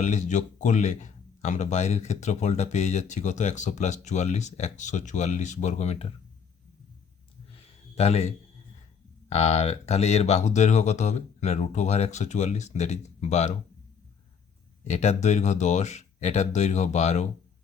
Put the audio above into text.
যোগ করলে আমরা বাইরের ক্ষেত্রফলটা পেয়ে যাচ্ছি কত? 100 প্লাস 44, 144 বর্গমিটার। তাহলে এর বাহুর দৈর্ঘ্য কত হবে না root over 144, that is 12। এটার দৈর্ঘ্য 10, এটার দৈর্ঘ্য 12।